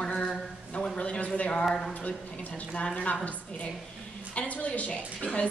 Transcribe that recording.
No one really knows where they are, no one's really paying attention to them, they're not participating. And it's really a shame because